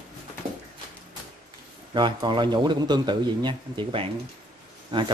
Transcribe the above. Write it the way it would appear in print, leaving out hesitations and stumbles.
Rồi còn loại nhũ thì cũng tương tự vậy nha anh chị các bạn.